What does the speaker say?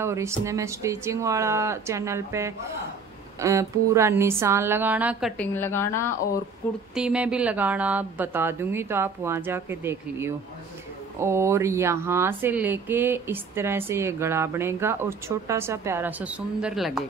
और इसने मैं स्टिचिंग वाला चैनल पे पूरा निशान लगाना, कटिंग लगाना और कुर्ती में भी लगाना बता दूंगी, तो आप वहाँ जाके देख लियो। और यहाँ से लेके इस तरह से ये गला बनेगा और छोटा सा प्यारा सा सुंदर लगेगा।